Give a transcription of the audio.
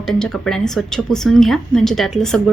कॉटनच्या कपड्याने स्वच्छ पुसून घ्या, म्हणजे त्यातलं सगळं.